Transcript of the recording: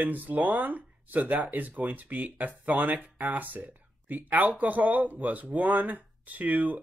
Long, so that is going to be ethanoic acid. The alcohol was 1, 2,